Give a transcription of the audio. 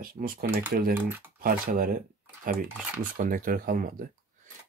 Muz konnektörlerin parçaları, tabi hiç muz konnektörü kalmadı.